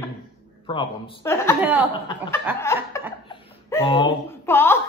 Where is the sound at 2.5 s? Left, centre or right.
Centre.